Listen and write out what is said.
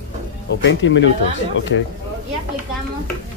Oh, 20 minutos. Ok. Y aplicamos.